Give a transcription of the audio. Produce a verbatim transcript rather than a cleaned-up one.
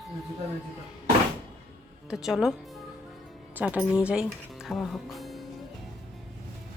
তো চলো চাটা নিয়ে যাই, খাওয়া হোক।